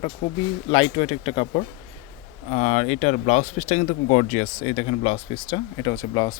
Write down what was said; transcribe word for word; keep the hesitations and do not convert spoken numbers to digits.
খুবই light weight একটা কাপড়। আর এটার ব্লাউজ পিসটা কিন্তু খুব গর্জিয়াস। এই দেখেন ব্লাউজ পিসটা, এটা হচ্ছে ব্লাউজ।